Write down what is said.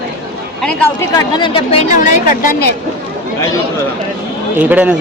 आणि गावठी कडधान्य, पेंड होणारी कडधान्य आहेत. इकडे.